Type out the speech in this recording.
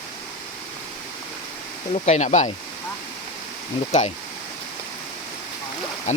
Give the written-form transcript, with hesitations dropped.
Lukay na ba eh? Ha? Ang lukay.